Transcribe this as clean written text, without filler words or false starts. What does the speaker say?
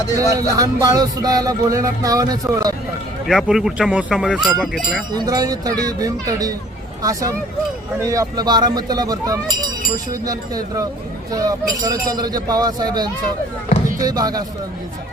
आपले लहान बाळ सुद्धा याला भोलेनाथ नावानेच ओळखतात. यापूर्वी कुठच्या महोत्सवामध्ये सहभाग घेतला? इंद्रायणी थडी, भीमथडी असं आणि आपलं बारामतीला भरतं कृषी विज्ञान केंद्र आपलं शरदचंद्रजी पवार साहेब यांचं, तिथेही भाग असतो नंदीचा.